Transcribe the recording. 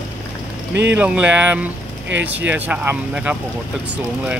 นี่โรงแรมเอเชียชะอำนะครับโอ้โหตึกสูงเลย